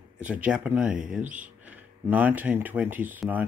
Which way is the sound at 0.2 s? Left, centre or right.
Centre.